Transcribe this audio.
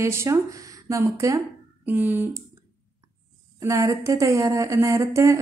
ശേഷം നമുക്ക് നേരത്തെ.